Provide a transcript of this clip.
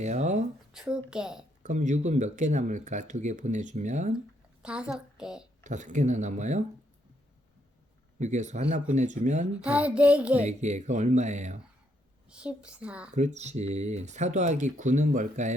두 개. 그럼 6은 몇 개 남을까? 두 개 보내주면? 다섯 개. 다섯 개나 남아요? 6에서 하나 보내주면 다 네 개. 4개. 그럼 얼마예요? 14. 그렇지. 4 더하기 9는 뭘까요?